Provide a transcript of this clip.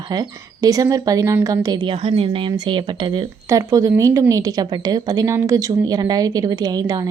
December 14ஆம் தேதியாக நிர்ணயம் செய்யப்பட்டது. தற்போது மீண்டும் நீட்டிக்கப்பட்டு 14 ஜூன் 2025.